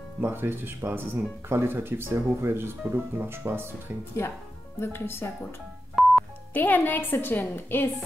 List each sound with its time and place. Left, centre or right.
0.2 s speech: right
4.2 s speech: left
6.0 s telephone dialing: centre
6.5 s a woman's voice: left